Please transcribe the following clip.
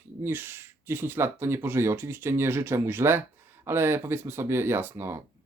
Niż 10 lat to nie pożyje. Oczywiście nie życzę mu źle, ale powiedzmy sobie jasno.